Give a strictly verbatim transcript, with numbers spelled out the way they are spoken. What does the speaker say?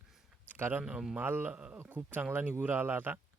कारण माल खूप चांगला निघू राहिला आता.